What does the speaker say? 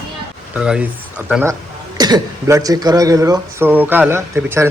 तर काही आता ना ब्लड चेक करायला गेलेलो. सो काय आलं ते बिचारे.